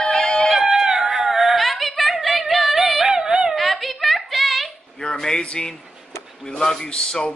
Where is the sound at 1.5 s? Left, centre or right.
Centre.